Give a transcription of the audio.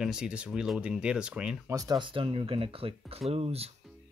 You're gonna see this reloading data screen. Once that's done, you're gonna click close.